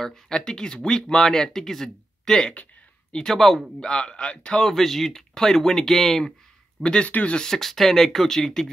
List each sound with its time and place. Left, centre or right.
0.0 s speech: centre
2.5 s a sound: left
3.2 s speech: centre
3.8 s speech: centre
4.6 s speech: centre
6.8 s speech: centre
7.1 s speech: left
7.3 s speech: centre